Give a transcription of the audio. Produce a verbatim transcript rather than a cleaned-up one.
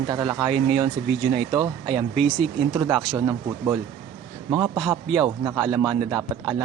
Tatalakayin ngayon sa video na ito ay ang basic introduction ng football. Mga pahapyaw na kaalaman na dapat alam.